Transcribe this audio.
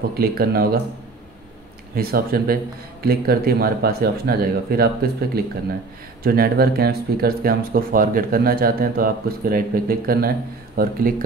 Click करना होगा। इस ऑप्शन पे क्लिक करते ही हमारे पास ये ऑप्शन आ जाएगा। फिर आपको इस पर क्लिक करना है। जो network and speakers के हम उसको फॉरगेट करना चाहते हैं तो आपको उसके राइट पे क्लिक करना है और क्लिक।